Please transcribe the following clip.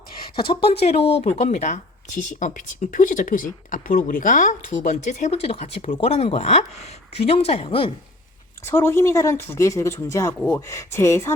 자, 첫 번째로 볼 겁니다. 표지죠, 표지. 앞으로 우리가 두 번째, 세 번째도 같이 볼 거라는 거야. 균형자형은 서로 힘이 다른 두 개의 세력이 존재하고 제3